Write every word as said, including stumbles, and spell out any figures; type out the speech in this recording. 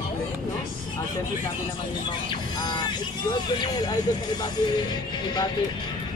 Glenn, no? At syempre sabi naman ni Ma'am, ah, it's good, Janelle, idol, pakibati, pakibati.